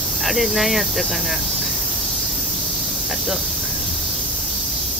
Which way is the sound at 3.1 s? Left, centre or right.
Centre.